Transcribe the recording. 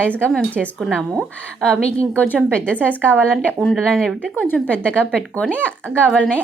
సైజ్గా మేము చేసుకున్నాము. మీకు ఇంకొంచెం పెద్ద సైజ్ కావాలంటే ఉండలు అనేవి కొంచెం పెద్దగా పెట్టుకొని గవ్వల్ని.